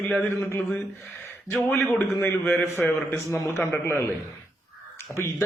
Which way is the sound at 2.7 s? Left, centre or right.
Left.